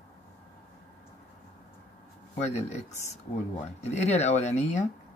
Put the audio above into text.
وادي ال X وال Y. ال area الأولانية.